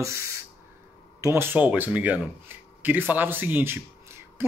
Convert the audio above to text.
Thomas Sowell, se não me engano, que ele falava o seguinte: por